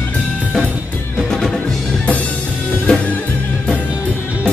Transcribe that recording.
(no speech)